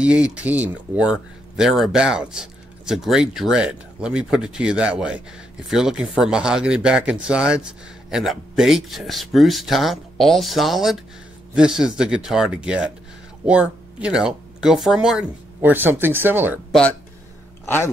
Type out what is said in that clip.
B18 or thereabouts. It's a great dread. Let me put it to you that way. If you're looking for mahogany back and sides and a baked spruce top, all solid, this is the guitar to get. Or, you know, go for a Martin or something similar. But I